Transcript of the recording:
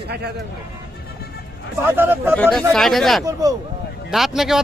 কত এটা? 60,000। দাঁত নাকি?